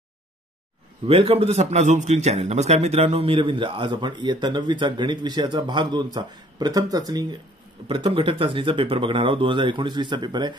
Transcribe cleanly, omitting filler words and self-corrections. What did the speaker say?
Welcome to the Sapna Zoom schooling channel. नमस्कार मित्रांनो, मी रवींद्र. आज आपण इयत्ता 9वीचा गणित विषयाचा भाग 2चा प्रथम घटक चाचणीचा पेपर बघणार आहोत. 2019-20चा पेपर आहे.